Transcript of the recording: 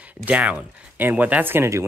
down. And what that's going to do,